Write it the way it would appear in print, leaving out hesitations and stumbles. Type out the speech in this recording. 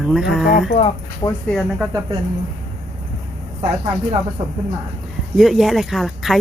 นะคะ แล้วก็พวกโปยเซียนนั่นก็จะเป็นสายพันธุ์ที่เราผสมขึ้นมา เยอะแยะเลยค่ะใคร